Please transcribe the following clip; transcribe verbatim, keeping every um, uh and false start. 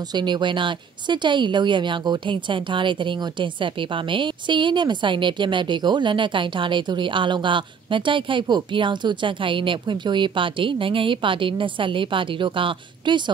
ဆွေးနွေးပွဲ၌စစ်တပ်၏လုပ်ရပ်များကိုထိန်ချန်ထားတဲ့သတင်းကိုတင်ဆက်ပေးပါမယ်။စစ်ရေးနဲ့မဆိုင်တဲ့ပြစ်မှတ်တွေကိုလက်နက်ကိုင်ထားတဲ့သူတွေအားလုံးကမတိုက်ခိုက်ဖို့ပြည်ထောင်စုကြံ့ခိုင်ရေးနဲ့ဖွံ့ဖြိုးရေးပါတီနိုင်ငံရေးပါတီနှစ်ဆယ့်လေးပါတီတို့ကတွေ့ဆုံ